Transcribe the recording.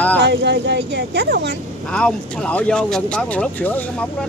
Rồi chết không anh? Không, nó lội vô gần tới một lúc sửa cái móng đó.